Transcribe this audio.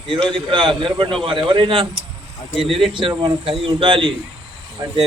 ఈరోజు ఇక్కడ నిలబడిన వారు ఎవరైనా ఈ నిరీక్షణ మనం కలిగి ఉండాలి అంటే.